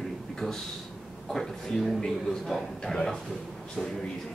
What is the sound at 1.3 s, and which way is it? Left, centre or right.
A man's voice, centre.